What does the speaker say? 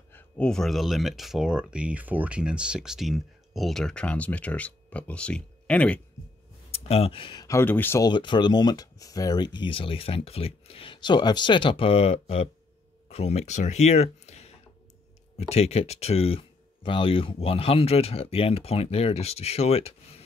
Over the limit for the 14 and 16 older transmitters, but we'll see. Anyway, how do we solve it for the moment? Very easily, thankfully. So I've set up a Chromixer here. We take it to value 100 at the end point there just to show it.